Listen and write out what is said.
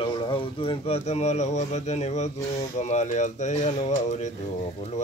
الحوض إن فات ما له أبدا وذو فما لي ألتين وأريد كل.